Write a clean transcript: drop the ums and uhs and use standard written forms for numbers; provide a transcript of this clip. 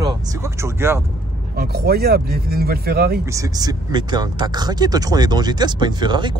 C'est quoi que tu regardes? Incroyable, les nouvelles Ferrari. Mais t'as craqué, toi, tu crois qu'on est dans GTA, c'est pas une Ferrari.